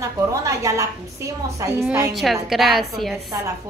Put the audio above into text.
Una corona ya la pusimos, ahí está en el Muchas altar donde gracias. está la foto.